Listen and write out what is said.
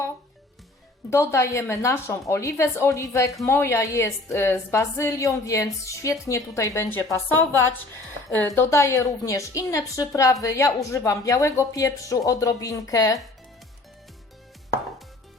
Dodajemy naszą oliwę z oliwek. Moja jest z bazylią, więc świetnie tutaj będzie pasować. Dodaję również inne przyprawy. Ja używam białego pieprzu odrobinkę.